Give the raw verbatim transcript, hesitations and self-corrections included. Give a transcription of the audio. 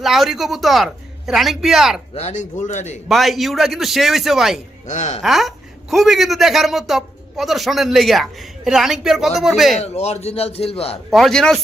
লাহোরি কবুতর, running pair. Running, full running. ভাই, ইউরা কিন্তু সেই হয়েছে ভাই। হ্যাঁ। হ্যাঁ, খুবই কিন্তু দেখার মতো প্রদর্শনের লেগা। রানিং পিয়ার কত পড়বে? Original silver. Original.